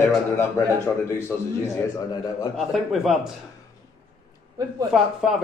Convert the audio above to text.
There under an umbrella trying to do sausages. Yes, I know that one. I think we've had We've worked. five.